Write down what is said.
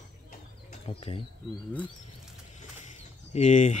Ok. Y